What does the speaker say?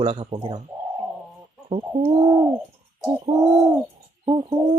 แล้วครับผมพี่น้อง คูคู คูคู คูคู